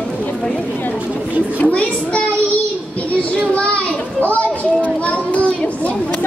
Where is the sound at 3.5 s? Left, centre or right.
Left.